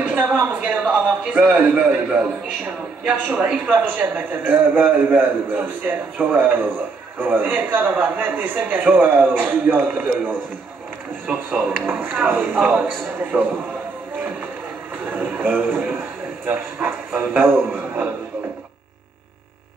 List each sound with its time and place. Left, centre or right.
0.0 s a sound: right
0.4 s a man's voice: right
3.6 s a man's voice: right
11.7 s a man's voice: right
15.0 s a sound: right
17.7 s a man's voice: right